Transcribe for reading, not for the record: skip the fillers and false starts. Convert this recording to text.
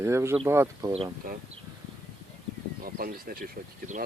Є вже багато пилорам. Так. Ну, а пан лісничий що, тільки до нас?